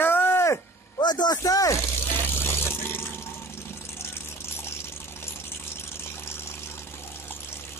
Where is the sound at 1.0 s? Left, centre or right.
Left.